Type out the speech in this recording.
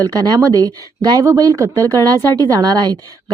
कत्तलखान्यामध्ये गाय व बैल कत्तल करण्यासाठी जाणार आहेत.